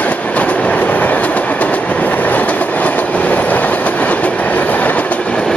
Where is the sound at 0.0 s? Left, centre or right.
Left.